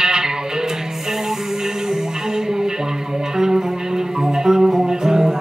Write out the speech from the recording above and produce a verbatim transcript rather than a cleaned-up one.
(no speech)